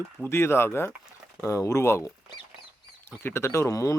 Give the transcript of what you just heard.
புதியதாக உருவாகும். கிட்டத்தட்ட ஒரு 3.